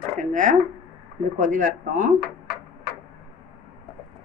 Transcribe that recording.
இது கொதி வரட்டும்.